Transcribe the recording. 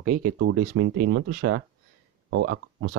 Okay, kay 2 days maintain man to siya. O ako.